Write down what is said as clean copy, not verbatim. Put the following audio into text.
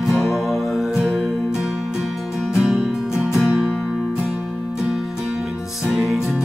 Part. When Satan